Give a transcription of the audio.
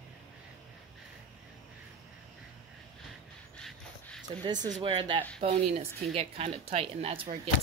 So this is where that boniness can get kind of tight, and that's where it gets